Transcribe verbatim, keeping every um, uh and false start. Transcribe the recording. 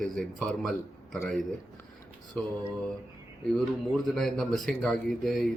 Is informal ಥರ ಇದೆ. So ಇವರು ಮೂರು ದಿನದಿಂದ ಮಿಸ್ಸಿಂಗ್ ಆಗಿದೆ.